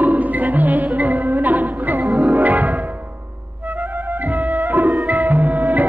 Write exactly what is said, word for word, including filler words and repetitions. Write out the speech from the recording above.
بوسه مهمونم کن.